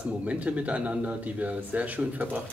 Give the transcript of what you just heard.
Momente miteinander, die wir sehr schön verbracht.